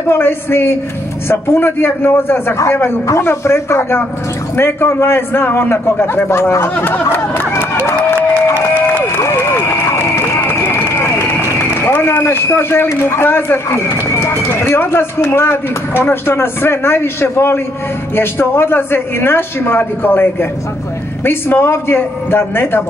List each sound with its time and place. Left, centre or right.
0.1 s a man's voice: left
9.2 s run: left
12.1 s a man's voice: left